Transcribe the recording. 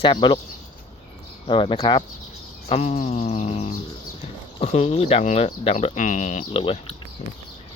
แซ่บไหมลูก อร่อยไหมครับ อืม เฮ้ยดังเลยดังด้วยอืมเลยเว้ย